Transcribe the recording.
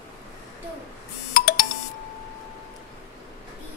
2.